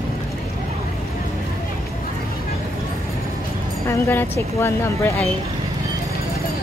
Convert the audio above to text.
I'm gonna take one umbrella.